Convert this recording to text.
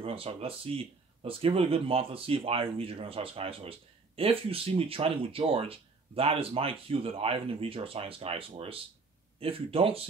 Going to start. Let's see. Let's give it a good month. Let's see if I and Vijay are going to start Skysource. If you see me trending with George, that is my cue that Ivan and Vijay are starting Skysource. If you don't see